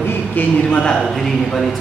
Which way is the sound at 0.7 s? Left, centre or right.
Centre.